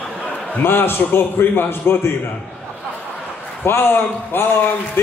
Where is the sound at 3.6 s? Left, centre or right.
Left.